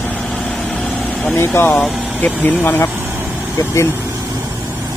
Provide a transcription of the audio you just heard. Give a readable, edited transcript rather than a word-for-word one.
ตอนนี้ก็เก็บหินก่อนครับ เก็บดิน